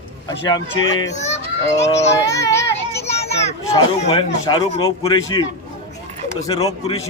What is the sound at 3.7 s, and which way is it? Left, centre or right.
A man's voice, centre.